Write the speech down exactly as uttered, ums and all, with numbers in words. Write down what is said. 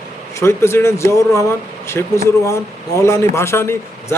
Shahid president Ziaur Rahman, Sheikh Mujibur Rahman, Maulana Bhasani.